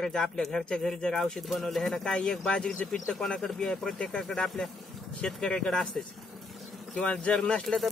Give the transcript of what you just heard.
आपल्या घरच्या घरी जर औषध बनवलं, ह्याला काय एक बाजरीचं पीठ तर कोणाकडे बी आहे, प्रत्येकाकडे आपल्या शेतकऱ्याकडे असतेच, किंवा जर नसलं तर.